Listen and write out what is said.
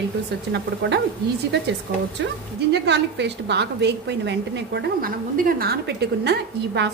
Relatives వచ్చినప్పుడు కూడా ఈజీగా చేసుకోవచ్చు. Ginger garlic paste బాగా వేగిపోయిన వెంటనే కూడా మనం ముందుగా నానబెట్టుకున్న ఈ